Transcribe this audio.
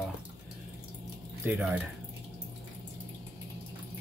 They died.